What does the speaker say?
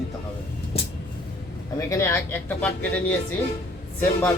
দিতে হবে। আমি এখানে একটা পার্ট কেটে নিয়েছি, সেমভাবে।